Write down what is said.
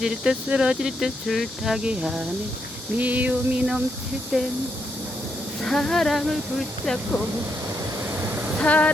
듯 쓰러질 듯 줄타기 하네. 미움이 넘칠 땐 사랑을 붙잡고.